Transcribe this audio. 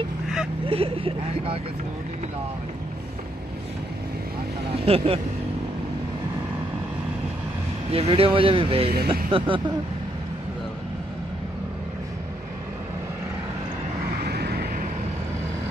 ये वीडियो मुझे भी भेज देना।